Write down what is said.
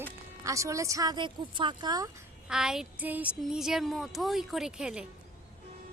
আসলে ছাদে খুব ফাঁকা, আর নিজের মতোই করে খেলে।